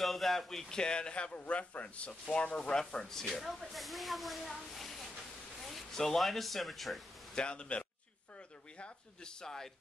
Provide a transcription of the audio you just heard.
So that we can have a reference, a form of reference here. No, but then we have one on right? So line of symmetry down the middle. Further, we have to decide.